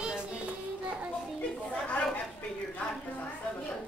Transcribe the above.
See, let us see. I don't have to be here tonight because I'm 7.